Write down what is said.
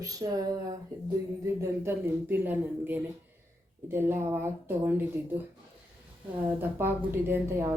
ವರ್ಷ ಇದು ಹಿಂದಿದ್ದಂತ ನೆನಪಿಲ್ಲ ನನಗೇನೆ. ಇದೆಲ್ಲ ಅವಾಗ ತೊಗೊಂಡಿದ್ದಿದ್ದು. ದಪ್ಪ ಆಗ್ಬಿಟ್ಟಿದೆ ಅಂತ. ಯಾವ.